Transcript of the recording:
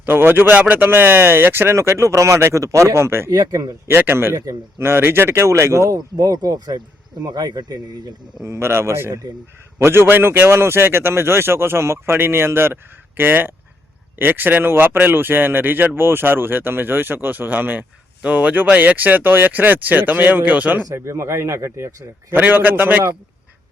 તો વજુભાઈ, આપણે તમે એક્સરેનું કેટલું પ્રમાણ રાખ્યું હતું પર પંપે? 1 ml. 1 ml. 1 ml. ને રિઝલ્ટ કેવું લાગ્યું? બહુ બહુ ટોપ સાહેબ, એમાં કાંઈ ઘટે નહીં રિઝલ્ટમાં. બરાબર છે. ઘટે નહીં. વજુભાઈનું કહેવાનું છે કે તમે જોઈ શકો છો મગફળીની અંદર કે એક્સરેનું વાપરેલું છે અને રિઝલ્ટ બહુ સારું છે, તમે જોઈ શકો છો સામે. તો વજુભાઈ, એક્સરે તો એક્સરે જ છે, તમે એમ કહો છો ને? સાહેબ, એમાં કાંઈ ના ઘટે એક્સરે. ફરી વખત તમે.